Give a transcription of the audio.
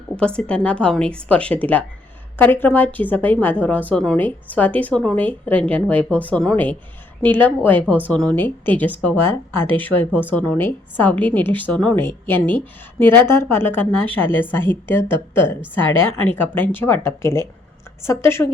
उपस्थितांना भावनिक स्पर्श दिला. कार्यक्रमात जिजाबाई माधवराव सोनवणे, स्वाती सोनवणे, रंजन वैभव सोनवणे, नीलम वैभव सोनवणे, तेजस पवार, आदेश वैभव सोनवणे, सावली निलेश सोनवणे यांनी निराधार बालकांना शालेय साहित्य, दप्तर, साड्या आणि कपड्यांचे वाटप केले. सप्तशृंगी.